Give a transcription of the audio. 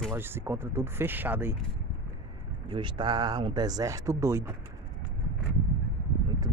Lojas se encontram tudo fechado aí. E hoje tá um deserto doido. Muito.